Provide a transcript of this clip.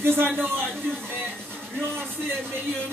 Cause I know I do, man. You know what I'm saying, man? You